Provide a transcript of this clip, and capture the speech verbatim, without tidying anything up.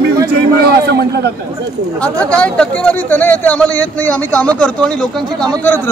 विजयी मिळो असं म्हटलं जातं. आता काय टक्केवारी त्यांना येते, आम्हाला येत नाही. आम्ही कामं करतो आणि लोकांची कामं करत राहतो.